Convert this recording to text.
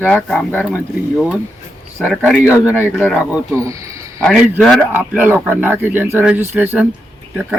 कामगार मंत्री येऊन सरकारी योजना इकडे राबवतो आणि जर आपल्या लोकांना की ज्यांचं रजिस्ट्रेशन त्या.